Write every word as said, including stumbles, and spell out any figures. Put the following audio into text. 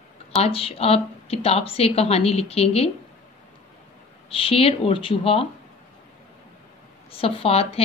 आज आप किताब से कहानी लिखेंगे शेर और चूहा। सफ़ात।